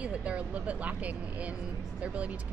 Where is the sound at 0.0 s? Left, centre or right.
Centre.